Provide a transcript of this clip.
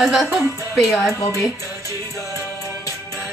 I was about to call B.I. Bobby.